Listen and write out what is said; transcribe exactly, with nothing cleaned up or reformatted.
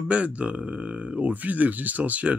Amène euh, au vide existentiel.